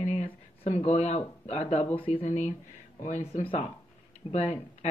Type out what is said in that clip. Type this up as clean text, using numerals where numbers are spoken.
Is some Goya double seasoning or in some salt. But I